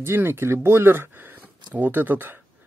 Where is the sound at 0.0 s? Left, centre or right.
Right.